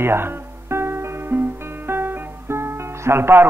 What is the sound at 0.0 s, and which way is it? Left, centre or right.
Music, right.